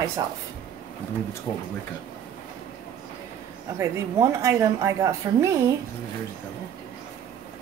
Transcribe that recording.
Myself. I believe it's called Wicca. Okay, the one item I got for me. Isn't the Jersey Devil?